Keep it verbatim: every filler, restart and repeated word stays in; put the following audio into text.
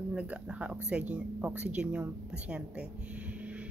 Nag, naka-oxygen oxygen yung pasyente.